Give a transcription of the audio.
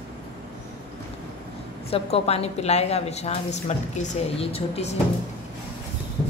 सबको पानी पिलाएगा विशाल इस मटकी से, ये छोटी सी।